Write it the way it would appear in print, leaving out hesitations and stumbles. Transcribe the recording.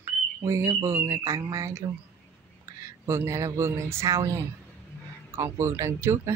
Nguyên cái vườn này toàn mai luôn. Vườn này là vườn đằng sau nha. Còn vườn đằng trước á.